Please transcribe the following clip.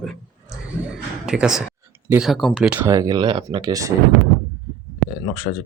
ঠিক আছে, লেখা কমপ্লিট হয়ে গেলে আপনাকে সেই নকশা।